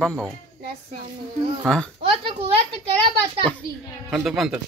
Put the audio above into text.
Pan, bo? ¿Ah? Otro cubeta que era batati. ¿Cuánto pan?